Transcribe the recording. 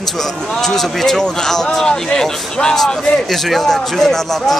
Jews will be thrown out of Israel, that Jews are not allowed to.